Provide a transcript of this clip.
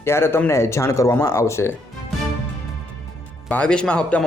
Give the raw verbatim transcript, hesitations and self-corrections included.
ત્યારે તમને જાણ કરવામાં આવશે. બાવીસમા હપ્તામાં.